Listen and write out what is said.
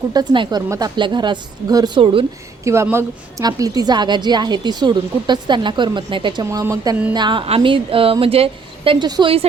कुठंच नाही करमत आपल्या घर सोडून किंवा मग आपली ती जागा जी आहे ती सोडून कुठंच त्यांना करमत नाही. त्याच्यामुळं मग त्यांना आम्ही म्हणजे त्यांच्या सोयीसाठी.